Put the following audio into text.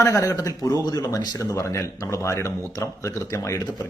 കാലഘട്ടത്തിൽ പുരോഗതിയുള്ള മനുഷ്യരെന്ന് പറഞ്ഞാൽ നമ്മുടെ ഭാര്യയുടെ മൂത്രം അത് കൃത്യമായി എടുത്ത്.